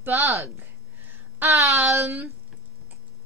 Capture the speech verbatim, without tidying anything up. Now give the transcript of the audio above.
Bug. Um.